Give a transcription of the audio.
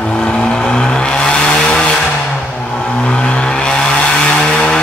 (no speech)